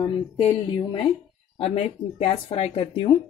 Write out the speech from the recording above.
तेल ली हूँ मैं। अब मैं प्याज फ्राई करती हूँ।